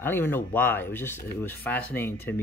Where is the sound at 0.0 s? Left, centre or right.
Centre.